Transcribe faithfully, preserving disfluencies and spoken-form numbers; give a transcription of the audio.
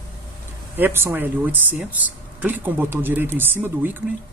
Epson L oitocentos, clique com o botão direito em cima do ícone.